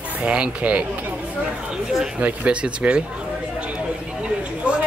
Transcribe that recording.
Pancake. You like your biscuits and gravy?